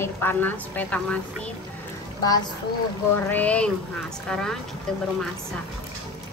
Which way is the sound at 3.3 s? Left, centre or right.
Centre.